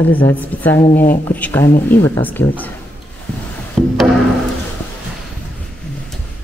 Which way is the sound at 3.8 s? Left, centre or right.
Centre.